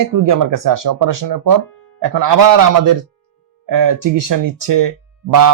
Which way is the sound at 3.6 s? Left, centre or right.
Right.